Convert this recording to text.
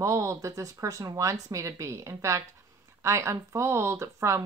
Mold that this person wants me to be. In fact, I unfold from